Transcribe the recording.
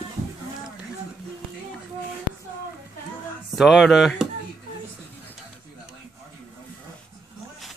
Daughter.